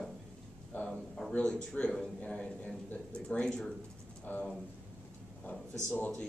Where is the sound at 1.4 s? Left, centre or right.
Centre.